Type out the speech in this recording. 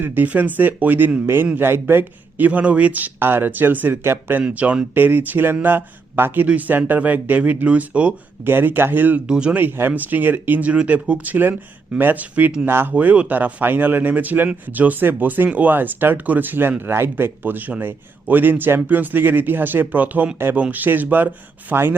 ডিফেন্সে ওই দিন main right back Ivanovic আর চেলসির ক্যাপ্টেন জন টেরি ছিলেন না। বাকি দুই সেন্টার ব্যাক ডেভিড লুইস ও গ্যারি কাহিল দুজনেই হ্যামস্ট্রিংয়ের ইনজুরিতে ভুগছিলেন। ম্যাচ ফিট না হয়েও তারা ফাইনালে নেমেছিলেন। জোসে বোসিংওয়া স্টার্ট করেছিলেন রাইট ব্যাক পজিশনে। ওই দিন চ্যাম্পিয়ন্স লিগের ইতিহাসে প্রথম এবং শেষবার ফাইনাল।